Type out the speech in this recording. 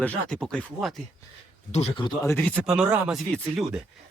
Полежати, покайфувати. Дуже круто, але дивіться, панорама звідси, люди.